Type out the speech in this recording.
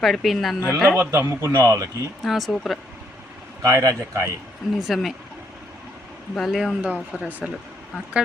పడిపోయింది అనమాట. ఇళ్ళ వద్ద అమ్ముకున్న వాళ్ళకి సూపర్. కాయరాజ కాయ. నిజమే, భలే ఉంది ఆఫర్ అసలు. అక్కడ.